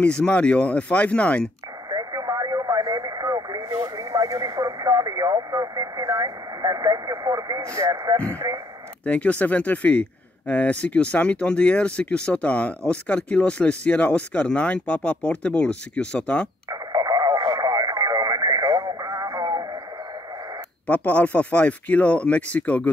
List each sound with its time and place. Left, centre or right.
0.0 s speech: centre
2.0 s radio: right
7.6 s speech: right
8.5 s speech: right
9.0 s speech: left
16.9 s radio: right
20.8 s speech: left